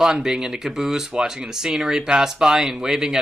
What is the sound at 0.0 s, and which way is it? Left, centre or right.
Speech, centre.